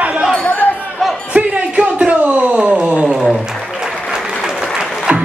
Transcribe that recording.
Fine incontro!